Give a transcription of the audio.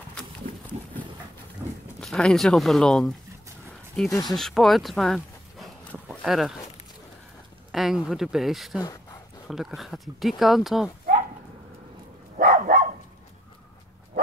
Fijn zo'n ballon. Ieder zijn sport, maar toch wel erg eng voor de beesten. Gelukkig gaat hij die kant op.